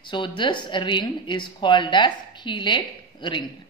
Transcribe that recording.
So this ring is called as chelate ring.